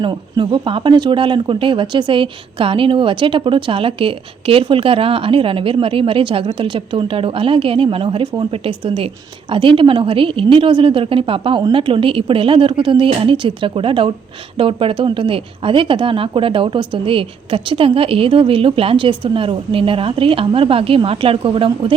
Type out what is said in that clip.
నువ్వు పాపను చూడాలనుకుంటే వచ్చేసేయ్, కానీ నువ్వు వచ్చేటప్పుడు చాలా కేర్ఫుల్గా రా అని రణవీర్ మరీ మరీ జాగ్రత్తలు చెప్తూ ఉంటాడు. అలాగే అని మనోహరి ఫోన్ పెట్టేస్తుంది. అదేంటి మనోహరి, ఇన్ని రోజులు దొరకని పాప ఉన్నట్లుండి ఇప్పుడు ఎలా దొరుకుతుంది అని చిత్ర కూడా డౌట్ పడుతూ ఉంటుంది. అదే కదా నాకు కూడా డౌట్ వస్తుంది, ఖచ్చితంగా ఏదో వీళ్ళు ప్లాన్ చేస్తున్నారు. నిన్న రాత్రి అమర్ బాగి మాట్లాడుకోవడం, ఉదయం.